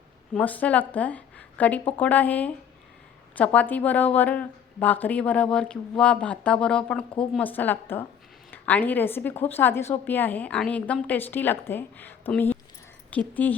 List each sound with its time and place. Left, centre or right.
0.3 s a woman's voice: centre